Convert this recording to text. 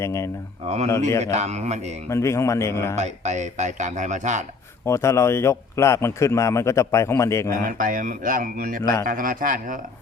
ยังไงนะ อ๋อมันวิ่งไปตามของมันเอง มันวิ่งของมันเองนะ ไปตามธรรมชาติ โอ้ถ้าเรายกรากมันขึ้นมามันก็จะไปของมันเองนะ มันไปร่างมันไปตามธรรมชาติเขา